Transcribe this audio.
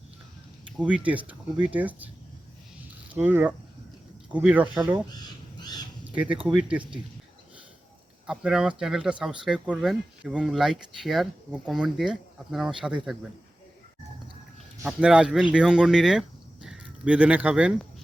খুবই টেস্ট, খুবই টেস্ট, খুবই রসালো, খেতে খুবই টেস্টি। আপনারা আমার চ্যানেলটা সাবস্ক্রাইব করবেন এবং লাইক, শেয়ার এবং কমেন্ট দিয়ে আপনারা আমার সাথেই থাকবেন। আপনারা আসবেন বিহঙ্গর নীড়ে, বেদেনা খাবেন।